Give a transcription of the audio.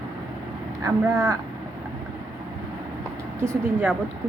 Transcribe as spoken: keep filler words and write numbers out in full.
আমরা কিছুদিন যাবৎ।